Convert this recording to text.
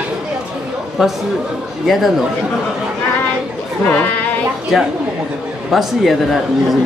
バス嫌だの？そう？じゃあバス嫌だら。